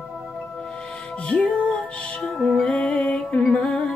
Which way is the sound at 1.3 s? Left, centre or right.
Left.